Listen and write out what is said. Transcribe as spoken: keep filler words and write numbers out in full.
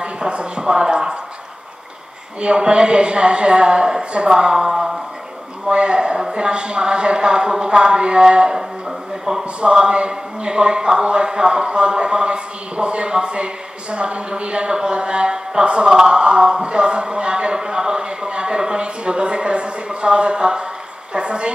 Pracovních poradách. Je úplně běžné, že třeba moje finanční manažerka klubu K dva mi poslala mi několik tabulek a podkladů ekonomických pozdě v noci, když jsem nad tím druhý den dopoledne pracovala a chtěla jsem k tomu nějaké doplňující, napadly mě k tomu nějaké doplňující dotazy, které jsem si potřebovala zeptat, tak jsem se jí